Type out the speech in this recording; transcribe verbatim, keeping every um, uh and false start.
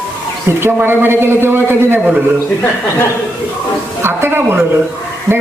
इतक्या मारामारी केल्या तेव्हा कधी नाही बोलवलं, आता का बोलवलं? नाही.